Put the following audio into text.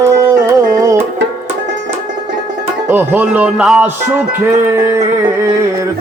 হলো না সুখের।